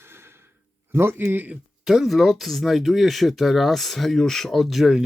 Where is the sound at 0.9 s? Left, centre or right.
Right.